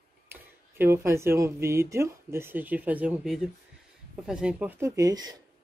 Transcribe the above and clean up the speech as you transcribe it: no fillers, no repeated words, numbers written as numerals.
Que eu vou fazer um vídeo, decidi fazer um vídeo, vou fazer em português.